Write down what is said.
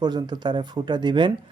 পর্যন্ত তারা ফুটা দিবেন।